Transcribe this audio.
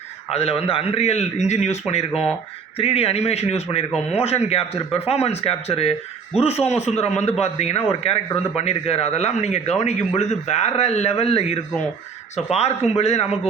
அதில் வந்து unreal engine use பண்ணியிருக்கோம், 3D animation use பண்ணியிருக்கோம், motion capture, performance capture, Guru Somasundaram வந்து பார்த்தீங்கன்னா ஒரு கேரக்டர் வந்து பண்ணியிருக்காரு. அதெல்லாம் நீங்கள் கவனிக்கும் பொழுது வேறு லெவலில் இருக்கும். ஸோ பார்க்கும் பொழுது நமக்கு.